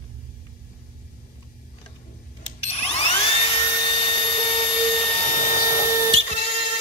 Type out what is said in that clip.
(no speech)